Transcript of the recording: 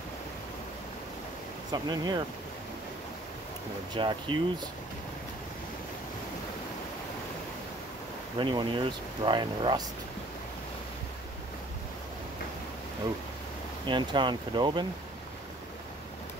Something in here. Another Jack Hughes. For anyone ears, Bryan Rust. Oh, Anton Khudobin.